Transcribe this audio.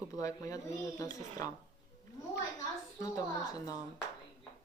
Була як моя двоюрідна сестра. Ну, там може на.